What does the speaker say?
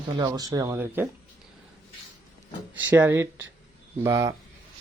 তাহলে অবশ্যই আমাদেরকে শেয়ার it বা।